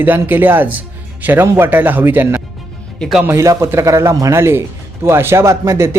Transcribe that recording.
विधान केले आज, शरम वाटायला हवी त्यांना. एका महिला पत्रकाराला म्हणाले, तू अशा बातम्या देते.